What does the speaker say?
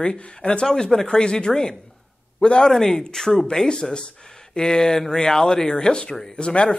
And it's always been a crazy dream without any true basis in reality or history. As a matter of